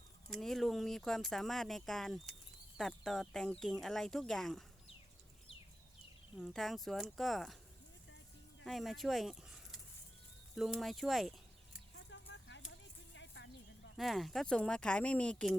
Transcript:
อันนี้ลุงมีความสามารถในการ ตัดต่อแต่งกิ่งอะไรทุกอย่าง ทางสวนก็ ให้มาช่วย ลุงมาช่วย ก็ส่งมาขายไม่มีกิ่ง